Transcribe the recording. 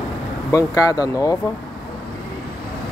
Bancada nova.